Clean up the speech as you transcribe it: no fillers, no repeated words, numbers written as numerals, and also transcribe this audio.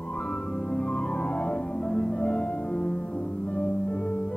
(no speech)